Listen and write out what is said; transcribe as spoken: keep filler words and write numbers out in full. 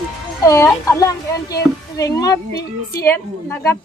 Eh alang ke ke ringma P C M naga.